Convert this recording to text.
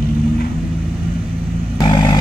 (no speech)